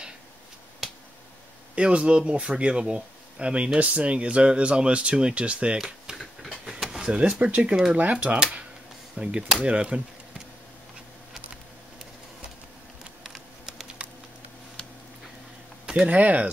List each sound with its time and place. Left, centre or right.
1.8 s speech: right
6.1 s a sound: centre
7.1 s speech: right
13.2 s typing: centre
16.1 s speech: right